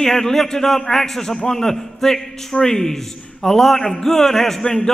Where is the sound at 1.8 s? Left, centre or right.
Centre.